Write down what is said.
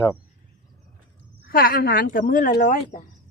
ครับ ค่าอาหารกับมื้อละ100จ้ะ